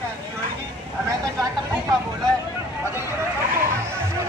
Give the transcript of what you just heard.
हमें तो जाकर फूफा बोले।